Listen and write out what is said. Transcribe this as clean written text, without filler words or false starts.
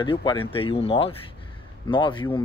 Ali o 419 91.